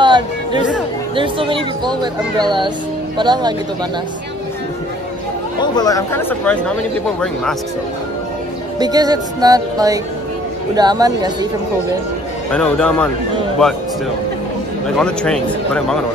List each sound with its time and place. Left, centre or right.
0.0 s chatter: centre
1.1 s speech: centre
5.6 s speech: centre
8.7 s speech: centre
12.4 s speech: centre
15.0 s speech: centre